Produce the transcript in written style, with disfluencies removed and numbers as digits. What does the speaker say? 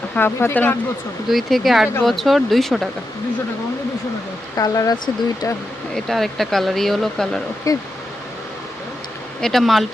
Half হাতার 2 থেকে 8 বছর, 200 টাকা। 200 টাকা, অনলি 200 টাকা। কালার আছে দুইটা, এটা আরেকটা colour, yellow colour. ওকে, এটা মাল্টি।